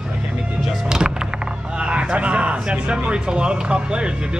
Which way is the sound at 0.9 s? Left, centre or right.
Centre.